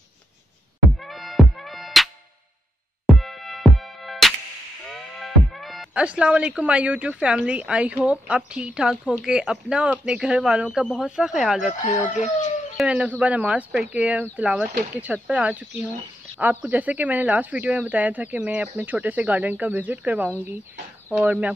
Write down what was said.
अस्सलाम वालेकुम my YouTube family, I hope आप ठीक ठाक होगे, अपना और अपने घर वालों का बहुत सा ख्याल रख रहे होगे। मैंने सुबह नमाज़ पढ़ के तिलावत करके छत पर आ चुकी हूँ। आपको जैसे कि मैंने लास्ट वीडियो में बताया था कि मैं अपने छोटे से गार्डन का विज़िट करवाऊँगी और मैं।